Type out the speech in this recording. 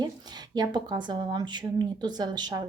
Я показувала вам, що мені тут залишалося.